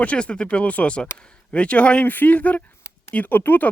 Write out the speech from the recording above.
Почистити пилососа. Витягаємо фільтр і отут.